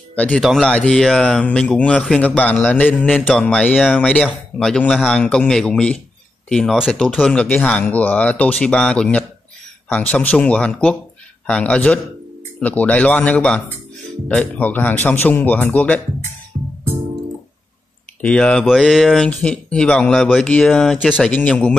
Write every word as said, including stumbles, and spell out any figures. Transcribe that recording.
Đấy, thì tóm lại thì mình cũng khuyên các bạn là nên nên chọn máy máy Dell, nói chung là hàng công nghệ của Mỹ thì nó sẽ tốt hơn cả cái hàng của Toshiba của Nhật, hàng Samsung của Hàn Quốc, hàng Asus là của Đài Loan nha các bạn. Đấy, hoặc là hàng Samsung của Hàn Quốc đấy. Thì với hy, hy vọng là với cái chia sẻ kinh nghiệm của mình.